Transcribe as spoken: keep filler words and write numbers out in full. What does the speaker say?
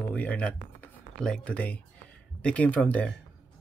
We are not like today. They came from there.